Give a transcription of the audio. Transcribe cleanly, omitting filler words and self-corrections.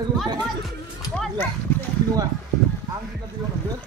नङा, आं जेब्ला दैयाव हाबगोन।